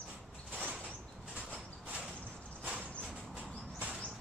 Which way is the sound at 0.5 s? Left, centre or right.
Right.